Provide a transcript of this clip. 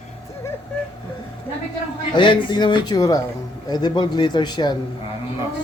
Ayan, tingnan mo yung tsura. Oh. Edible glitters yan. Anong next?